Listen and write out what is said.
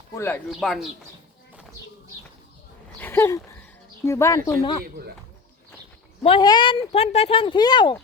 พุ่นแหละอยู่บ้าน อยู่บ้านคุณเนาะ พุ่นแหละ บ่เห็นเพิ่นไปท่องเที่ยว